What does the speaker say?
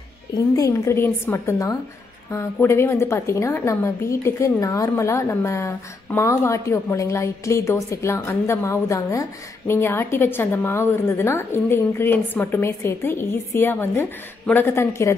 இந்த இன்க்ரீடியன்ட்ஸ் மட்டும்தான். கூடவே வந்து பார்த்திங்கன்னா நம்ம வீட்டுக்கு நார்மலாக நம்ம மாவு ஆட்டி வைப்போம் இல்லைங்களா, இட்லி தோசைக்கெலாம் அந்த மாவு தாங்க. நீங்கள் ஆட்டி வச்ச அந்த மாவு இருந்ததுன்னா இந்த இன்க்ரீடியன்ட்ஸ் மட்டுமே சேர்த்து ஈஸியாக வந்து முடக்கத்தான் கீரை.